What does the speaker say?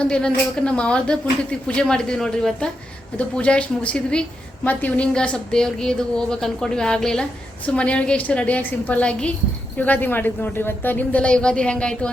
ಒಂದು ಏನಂದ್ರೆ ನಮ್ಮ ಮಾವರ್ದ ಪುಣ್ಯತಿಥಿ ಪೂಜೆ ಮಾಡಿದ್ವಿ ನೋಡ್ರಿ ಇವತ್ತು. ಅದು ಪೂಜೆ ಇಷ್ಟು ಮುಗಿಸಿದ್ವಿ. ಮತ್ತು ಈವ್ನಿಂಗ ಸ್ವಲ್ಪ ದೇವ್ರಿಗೆ ಇದು ಹೋಗ್ಬೇಕು ಅನ್ಕೊಂಡ್ವಿ, ಆಗಲಿಲ್ಲ. ಸೊ ಮನೆಯೊಳಗೆ ಇಷ್ಟು ರೆಡಿಯಾಗಿ ಸಿಂಪಲ್ಲಾಗಿ ಯುಗಾದಿ ಮಾಡಿದ್ವಿ ನೋಡ್ರಿ ಇವತ್ತು. ನಿಮ್ದೆಲ್ಲ ಯುಗಾದಿ ಹೆಂಗಾಯ್ತು?